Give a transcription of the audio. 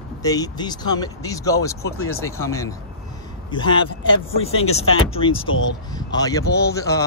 These go as quickly as they come in. You have everything is factory installed. You have all the